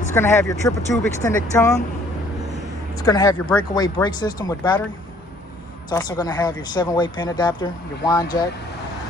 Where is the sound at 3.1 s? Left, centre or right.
Centre.